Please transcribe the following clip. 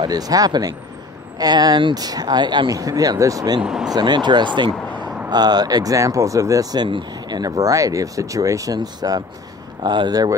Is happening. And I mean, you know, there's been some interesting examples of this in a variety of situations. There